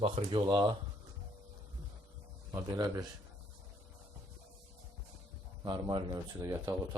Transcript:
Baxır yola. Belə bir normal ölçüdə yataq otağı.